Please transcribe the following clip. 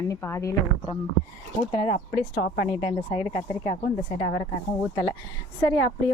தண்ணி பாதியில் ஊற்றுனது அப்படியே ஸ்டாப் பண்ணிட்டேன். இந்த சைடு கத்திரிக்காய்க்கும் இந்த சைடு அவரைக்காய்க்கும் ஊற்றலை. சரி, அப்படியே.